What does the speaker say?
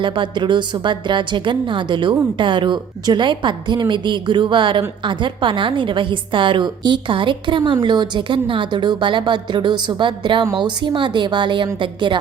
బలభద్రుడు, సుభద్ర, జగన్నాథులు ఉంటారు. జూలై 18 గురువారం అదర్పణ నిర్వహిస్తారు. ఈ కార్యక్రమంలో జగన్నాథుడు, బలభద్రుడు, సుభద్ర మౌసిమా దేవాలయం దగ్గర.